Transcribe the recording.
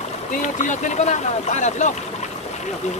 Ti chi yo teni pana na ta ra chi lo.